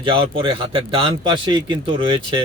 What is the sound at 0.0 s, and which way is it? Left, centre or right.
Mantra, right.